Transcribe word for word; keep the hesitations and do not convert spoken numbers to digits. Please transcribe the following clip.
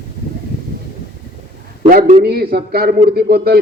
या दोन्ही सत्कार मूर्तीबद्दल.